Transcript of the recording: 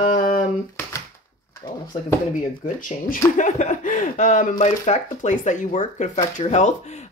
Well, looks like it's going to be a good change. It might affect the place that you work, could affect your health.